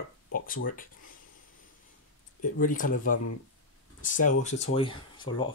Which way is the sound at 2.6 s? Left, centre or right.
Left.